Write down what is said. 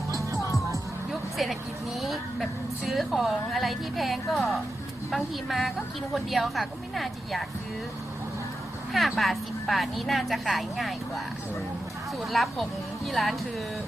ยุคเศรษฐกิจนี้แบบซื้อของอะไรที่แพงก็บางทีมาก็กินคนเดียวค่ะ ก็ไม่น่าจะอยากซื้อ 5 บาท 10 บาทนี้น่าจะขายง่ายกว่า สูตรลับของที่ร้านคือ